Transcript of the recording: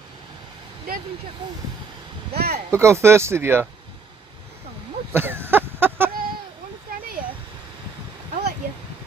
Nathan Chapel there. Look how thirsty they are. Oh, much Want to stand here? I'll let you.